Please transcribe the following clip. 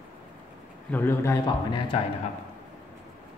เราเลือกได้เปล่าไม่แน่ใจนะครับ